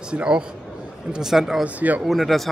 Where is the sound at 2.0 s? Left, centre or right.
Centre.